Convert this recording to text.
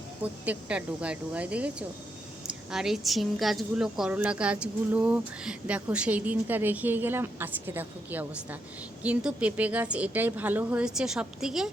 প্রত্যেকটা ডোগায় ডোগায়, দেখেছো? আর এই ছিম গাছগুলো, করলা গাছগুলো দেখো, সেই দিনকার দেখিয়ে গেলাম, আজকে দেখো কি অবস্থা। কিন্তু পেঁপে গাছ এটাই ভালো হয়েছে সব থেকে।